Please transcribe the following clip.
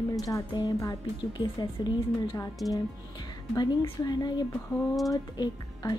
मिल जाते हैं, बारबेक्यू की एसेसरीज़ मिल जाती हैं। बनिंग्स जो है ना, ये बहुत एक